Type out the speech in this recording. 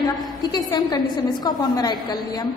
ठीक है, same condition में इसको अपॉन में राइट कर लिया।